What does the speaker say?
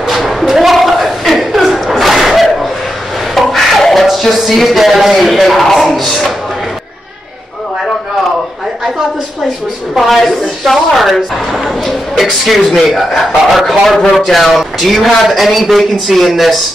What is this? Let's just see if they have any vacancies. Oh, I don't know. I thought this place was 5 stars. Excuse me, our car broke down. Do you have any vacancy in this?